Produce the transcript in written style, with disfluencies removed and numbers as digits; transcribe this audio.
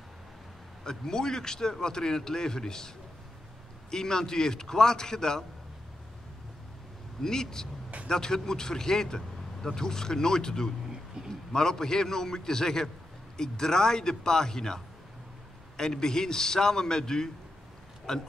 Het moeilijkste wat er in het leven is. Iemand die heeft kwaad gedaan, niet dat je het moet vergeten, dat hoeft je nooit te doen. Maar op een gegeven moment moet je zeggen, ik draai de pagina en begin samen met u een